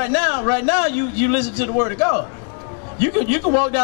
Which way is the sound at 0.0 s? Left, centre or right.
Centre.